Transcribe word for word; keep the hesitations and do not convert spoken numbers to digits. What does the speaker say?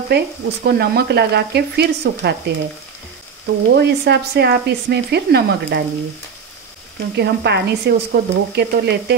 पे उसको नमक लगा के फिर सुखाते हैं, तो वो हिसाब से आप इसमें फिर नमक डालिए, क्योंकि हम पानी से उसको धो के तो लेते।